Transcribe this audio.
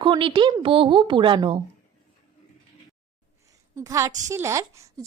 খনিটি বহু পুরানো। ঘাটশিলার।